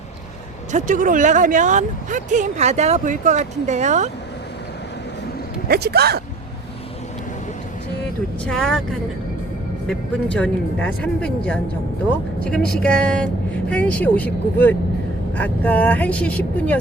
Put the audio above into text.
저쪽으로 올라가면 확 트인 바다가 보일 것 같은데요. Let's go! 목적지 도착 한 몇 분 전입니다. 3분 전 정도. 지금 시간 1시 59분. 아까 1시 10분이었.